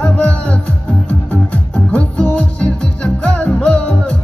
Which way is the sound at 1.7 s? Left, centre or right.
Left.